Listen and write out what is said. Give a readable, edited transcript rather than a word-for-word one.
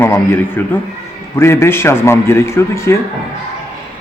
Gerekiyordu. Buraya 5 yazmam gerekiyordu ki.